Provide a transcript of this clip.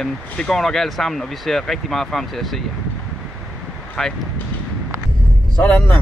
Det går nok alt sammen, og vi ser rigtig meget frem til at se jer. Hej. Sådan der.